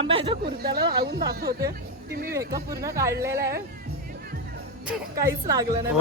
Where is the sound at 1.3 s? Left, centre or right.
Right.